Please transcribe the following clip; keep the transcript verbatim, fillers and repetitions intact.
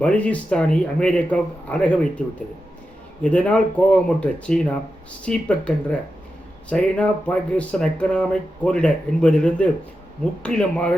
பலுசிஸ்தானை America அடகு வைத்துவிட்டது. இதனால் கோபமுற்ற சீனா CPEC என்ற China Pakistan economic corridor என்பதிலிருந்து முற்றிலுமாக.